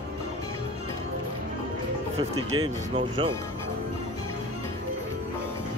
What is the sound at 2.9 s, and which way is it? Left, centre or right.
Speech, centre.